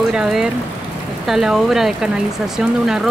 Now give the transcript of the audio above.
Logra ver, está la obra de canalización de un arroyo.